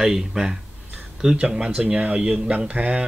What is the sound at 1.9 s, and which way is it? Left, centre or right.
Speech, right.